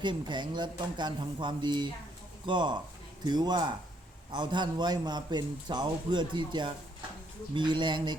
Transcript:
เข้มแข็งและต้องการทำความดี ก็ถือว่าเอาท่านไว้มาเป็นเสาเพื่อที่จะ มีแรงใน